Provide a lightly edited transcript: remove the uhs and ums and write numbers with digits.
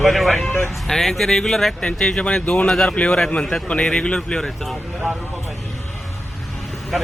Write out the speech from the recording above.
आणि यांचे रेग्युलर आहेत, त्यांच्या हिशोबाने 2000 फ्लेवर आहेत म्हणतात, पण हे रेग्युलर फ्लेवर आहेत सर्व.